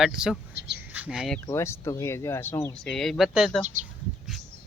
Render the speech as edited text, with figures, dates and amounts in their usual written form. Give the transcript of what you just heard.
કાઢશું. ને આ એક વસ્તુ છે, જો આ શું છે એ બતાય તો.